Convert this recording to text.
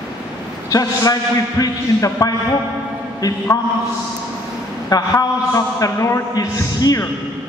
Just like we preach in the Bible, it comes, the house of the Lord is here.